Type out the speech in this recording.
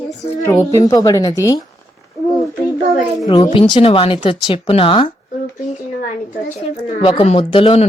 రూపింపబడినది రూపించిన వానితో చెప్పున రూపించిన వానితో చెప్పున ఒక ముద్దలో.